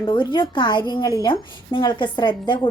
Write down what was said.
ഒരു കാര്യങ്ങളിലും നിങ്ങൾക്ക് ശ്രദ്ധ.